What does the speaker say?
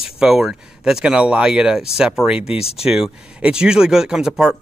Forward. That's going to allow you to separate these two. It usually comes apart.